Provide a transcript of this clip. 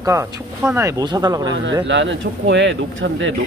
아까 초코 하나에 뭐 사달라 그랬는데? 나는 초코에 녹차인데.